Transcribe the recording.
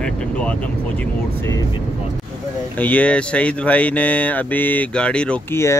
टंडो आदम फौजी मोड़ से। ये सईद भाई ने अभी गाड़ी रोकी है।